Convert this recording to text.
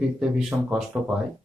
ফিরতে ভীষণ কষ্ট পায়।